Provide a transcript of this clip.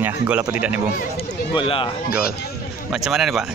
Ya, gol apa tidak nih, Bung? Gol lah. Gol. Macam mana nih, Pak?